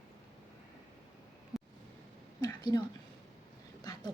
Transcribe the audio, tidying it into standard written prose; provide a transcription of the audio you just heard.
มาพี่น้อง ปลาต้ม